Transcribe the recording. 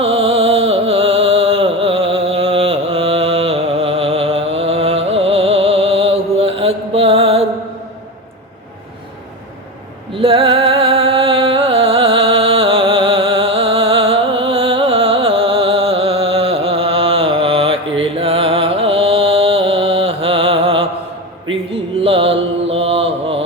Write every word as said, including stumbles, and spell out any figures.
আল্লাহু আকবার, লা ইলাহা ইল্লাল্লাহ।